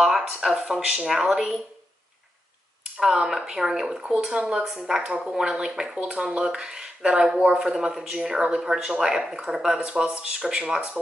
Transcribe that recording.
Lot of functionality, pairing it with cool tone looks. In fact, I'll go on and link my cool tone look that I wore for the month of June, early part of July, up in the card above, as well as the description box.